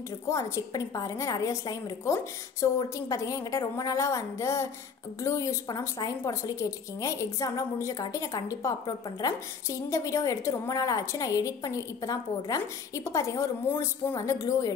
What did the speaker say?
இருக்கும், அதை செக் பண்ணி பாருங்கள், நிறைய ஸ்லைம் இருக்கும். ஸோ ஒரு திங் பார்த்தீங்கன்னா என்கிட்ட ரொம்ப நாளாக வந்து க்ளூ யூஸ் பண்ணாமல் ஸ்லைம் போட சொல்லி கேட்டிருக்கீங்க. எக்ஸாம்லாம் முடிஞ்ச காட்டி நான் கண்டிப்பாக அப்லோட் பண்ணுறேன். ஸோ இந்த வீடியோ எடுத்து ரொம்ப நாள் ஆச்சு, நான் எடிட் பண்ணி இப்போ தான் போடுறேன். இப்போ பார்த்தீங்கன்னா ஒரு 3 ஸ்பூன் வந்து க்ளூ.